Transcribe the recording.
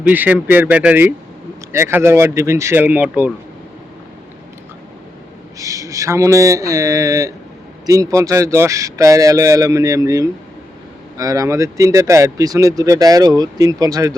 20 ampere battery, 1000 watt differential motor. সামনে 350/10 tyre, aluminium rim. আর আমাদের তিনটা টায়ার, পিছনের দুটো টায়ারও 350।